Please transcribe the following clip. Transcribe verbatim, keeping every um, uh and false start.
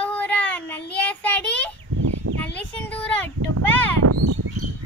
ବୋହୂର ନାଲିଆ ଶାଢ଼ୀ, ନାଲି ସିନ୍ଦୁର ଟୋପା।